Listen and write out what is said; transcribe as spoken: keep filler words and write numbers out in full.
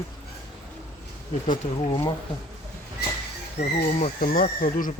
Яка торгова марка? Торгова марка НАК, дуже.